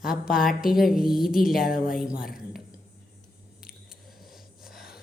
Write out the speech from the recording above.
ആ പാട്ടിനൊരു രീതി ഇല്ലാതായി മാറുന്നുണ്ട്.